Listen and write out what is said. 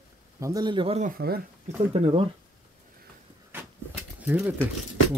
Ándale, Leobardo, a ver, aquí está el tenedor. Sírvete.